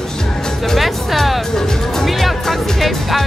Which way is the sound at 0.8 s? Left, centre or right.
Centre.